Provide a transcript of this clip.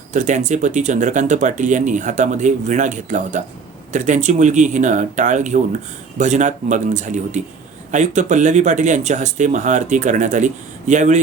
तर त्यांचे पती चंद्रकांत पाटील यांनी हातामध्ये वीणा घेतला होता, तर त्यांची मुलगी हिनं टाळ घेऊन भजनात मग्न झाली होती. आयुक्त पल्लवी पाटील यांच्या हस्ते महाआरती करण्यात आली. यावेळी.